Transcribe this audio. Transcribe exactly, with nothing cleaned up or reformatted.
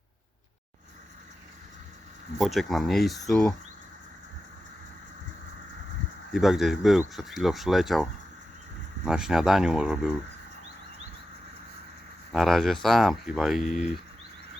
Bociek na miejscu. Chyba gdzieś był, przed chwilą przyleciał. Na śniadaniu może był. Na razie sam chyba i.